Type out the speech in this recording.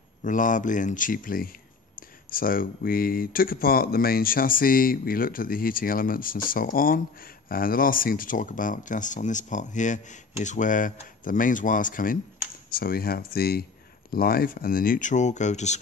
reliably and cheaply. So we took apart the main chassis, we looked at the heating elements and so on. And the last thing to talk about just on this part here is where the mains wires come in. So we have the live and the neutral go to